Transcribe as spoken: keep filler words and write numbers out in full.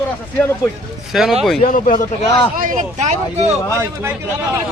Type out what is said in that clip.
ছিয়ানব্বই। ছিয়ানব্বই। ছিয়ানব্বই হাজার টাকা। ভাই।